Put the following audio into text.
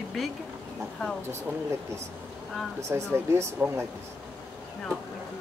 Big? How? Not Big, just only like this. The size Ah, no. like this, long like this. No.